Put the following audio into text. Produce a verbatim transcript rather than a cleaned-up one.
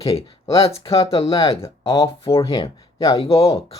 K. Let's cut the leg off for him. 야, 이거.